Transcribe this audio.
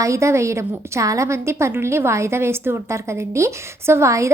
వాయిదా వేయడము. చాలామంది పనుల్ని వాయిదా వేస్తూ ఉంటారు కదండి. సో వాయిదా.